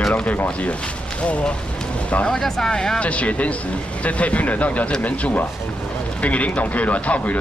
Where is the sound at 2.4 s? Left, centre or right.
Centre.